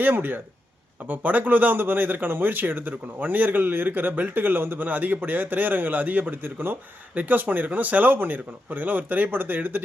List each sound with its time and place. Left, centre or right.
0.0 s speech: right